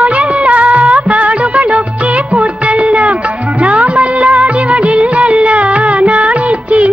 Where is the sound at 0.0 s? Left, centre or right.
Right.